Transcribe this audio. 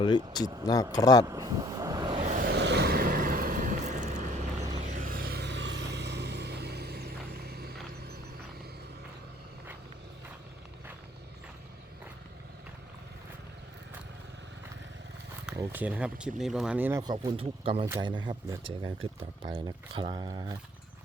ริจิตนาคราช โอเคนะครับ คลิปนี้ประมาณนี้นะ ขอบคุณทุกกำลังใจนะครับ เดี๋ยวเจอกันคลิปต่อไปนะครับ